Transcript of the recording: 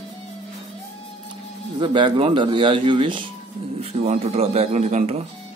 This is the background, as you wish. If you want to draw background, you can draw.